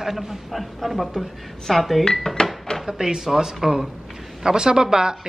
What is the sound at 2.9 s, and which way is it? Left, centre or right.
Speech, centre.